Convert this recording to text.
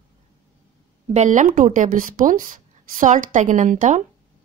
బెల్లం 2 table spoons, salt తగినంత.